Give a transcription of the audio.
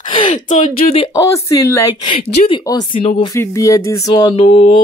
To Judy Austin, like Judy Austin no go fit bear this one, oh.